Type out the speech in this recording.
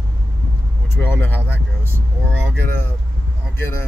Which we all know how that goes. Or I'll get a